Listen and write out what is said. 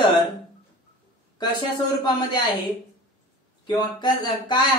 कशा स्वरूपामध्ये आहे किंवा काय?